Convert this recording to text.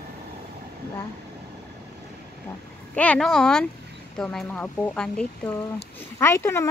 Diba? Ito. Kaya noon, ito may mga upuan dito. Ah, ito naman.